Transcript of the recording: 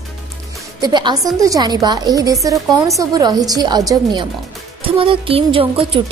ତେବେ ଆସନ୍ତୁ ଜାଣିବା ଏହି ଦେଶର କ'ଣ ସବୁ ରହିଛି ଅଜବ ନିୟମ। ପ୍ରଥମତଃ କିମ୍ ଜୋଙ୍ଗଙ୍କ ଚୁଟି।